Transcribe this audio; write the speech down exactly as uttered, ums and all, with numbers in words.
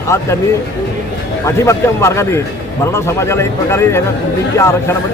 आज त्यांनी पाठीमागच्या मार्गाने मराठा समाजाला एक प्रकारे या कुणबीच्या आरक्षणामध्ये.